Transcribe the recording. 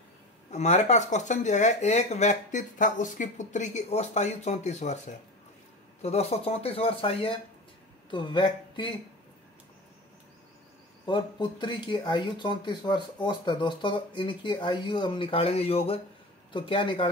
हमारे पास क्वेश्चन दिया गया, एक व्यक्ति तथा उसकी पुत्री की औसत आयु 34 वर्ष है। तो दोस्तों 34 वर्ष आई है, तो व्यक्ति और पुत्री की आयु 34 वर्ष औसत है दोस्तों। तो इनकी आयु हम निकालेंगे योग, तो क्या निकालेंगे?